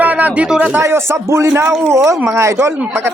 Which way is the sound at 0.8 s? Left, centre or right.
Right.